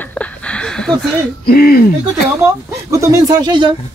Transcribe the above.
Koj txiv, koj tseem muab kuv tus me ntxhais saib yog.